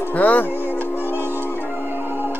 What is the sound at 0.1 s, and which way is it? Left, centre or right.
Speech, left.